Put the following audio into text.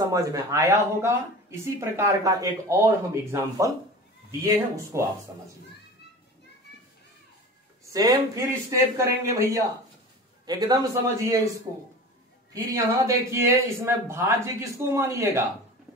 समझ में आया होगा। इसी प्रकार का एक और हम एग्जाम्पल दिए हैं, उसको आप समझिए। सेम फिर स्टेप करेंगे भैया, एकदम समझिए इसको। फिर यहां देखिए, इसमें भाज्य किसको मानिएगा?